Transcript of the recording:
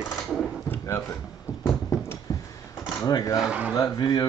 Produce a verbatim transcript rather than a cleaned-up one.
Epic. All right, guys. Well, that video.